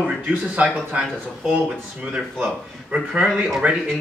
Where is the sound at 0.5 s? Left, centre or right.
Right.